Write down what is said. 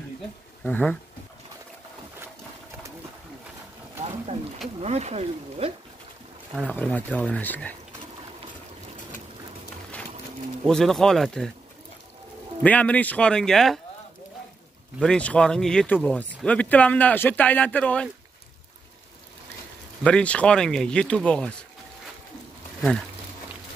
Aha. Mana hurmatli obunachilar. O'zini holati. Bu ham birinchi qoringa. Birinchi qoringa yetuv bo'g'oz. Va bitta mana bundan shu yerda aylantir o'g'il. Birinchi qoringa yetuv bo'g'oz. Mana.